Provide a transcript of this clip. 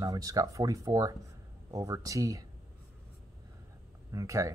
Now we just got 44 over t. Okay.